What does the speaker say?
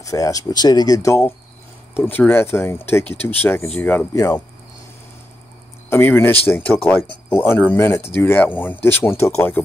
Fast, but say they get dull, put them through that thing, take you 2 seconds. You got to, you know, I mean, even this thing took like under a minute to do that one. This one took like a